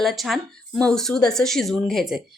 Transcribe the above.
छान मौसूद असं शिजवून घ्यायचं आहे.